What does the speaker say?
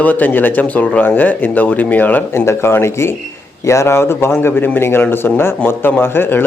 75 லட்சம் சொல்கிறாங்க இந்த உரிமையாளர் இந்த காணிக்கு. யாராவது வாங்க விரும்பினீங்கன்னு சொன்னால் மொத்தமாக